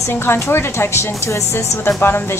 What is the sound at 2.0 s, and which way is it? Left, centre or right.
Speech, left.